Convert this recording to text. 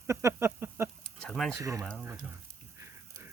장난식으로만 하는 거죠.